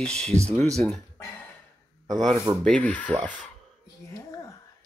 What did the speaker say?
She's losing a lot of her baby fluff. Yeah.